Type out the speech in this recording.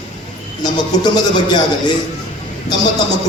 ನಮ್ಮ ಕುಟುಂಬದ ಬಗ್ಗೆ ಆಗಲಿ, ತಮ್ಮ ತಮ್ಮ.